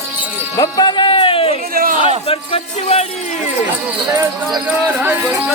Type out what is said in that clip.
बाप्पा रे, हाय बरकतची वाडी.